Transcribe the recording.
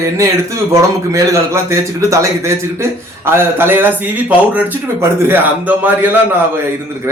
எண்ணெய் எடுத்து உடம்புக்கு மேலுகாலுக்கெல்லாம் தேய்ச்சிக்கிட்டு, தலைக்கு தேய்ச்சிக்கிட்டு, தலையெல்லாம் சீவி பவுடர் அடிச்சுட்டு போய் படுத்துருவேன். அந்த மாதிரியெல்லாம் நான் இருந்திருக்கிறேன்.